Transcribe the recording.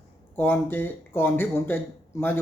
ก่อนที่ผมจะมาอยู่